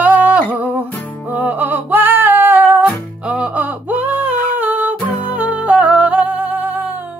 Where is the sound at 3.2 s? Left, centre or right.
Centre.